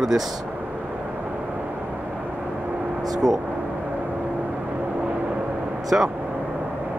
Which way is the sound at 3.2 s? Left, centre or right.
Centre.